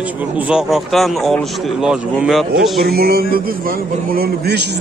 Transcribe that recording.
Bir uzoqroqdan olishni iloji bo'lmayapti. O 1 million dedik, mana 1 millionni 500.